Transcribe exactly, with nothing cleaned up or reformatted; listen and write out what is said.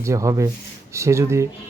যে হবে, সে যদি।